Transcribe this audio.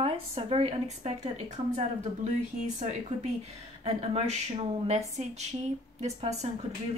So very unexpected. It comes out of the blue here, so it could be an emotional message here. This person could really